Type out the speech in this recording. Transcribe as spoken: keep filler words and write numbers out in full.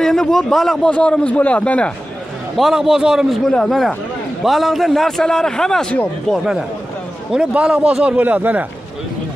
Endi bu baliq bozorimiz bo'ladi mana. Baliq bozorimiz bo'ladi mana. Baliqning narsalari hammasi yo'q bor mana. Uni baliq bozor bo'ladi mana.